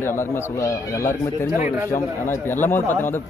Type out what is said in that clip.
எல்லாருக்குமே தெரிஞ்ச ஒரு விஷயம். ஏன்னா இப்போ எல்லாமே வந்து பார்த்தீங்கன்னா வந்து.